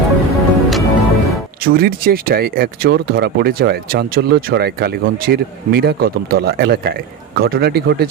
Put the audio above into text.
চুরির চেষ্টায় এক চোর ধরা পড়ে যাওয়ায় চাঞ্চল্য ছড়ায় কালীগঞ্জের মীরা কদমতলা এলাকায়। ঘটনাটি ঘটেছে।